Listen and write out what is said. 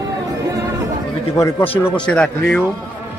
Ο Δικηγορικός Σύλλογος Ηρακλείου.